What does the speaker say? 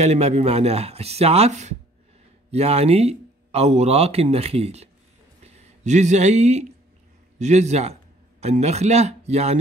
كلمة بمعناها. السعف يعني أوراق النخيل. جذعي جذع النخلة يعني.